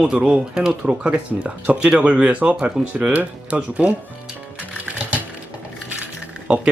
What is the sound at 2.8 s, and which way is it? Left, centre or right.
Speech, centre.